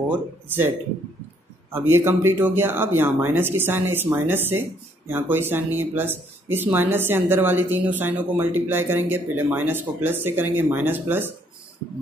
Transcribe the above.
4z। अब ये कंप्लीट हो गया। अब यहाँ माइनस की साइन है, इस माइनस से यहाँ कोई साइन नहीं है, प्लस, इस माइनस से अंदर वाली तीनों साइनों को मल्टीप्लाई करेंगे। पहले माइनस को प्लस से करेंगे, माइनस प्लस।